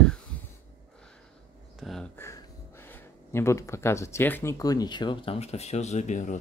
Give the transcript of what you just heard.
Так. Не буду показывать технику, ничего, потому что все заберут.